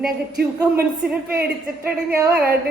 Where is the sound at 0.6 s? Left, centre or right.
Centre.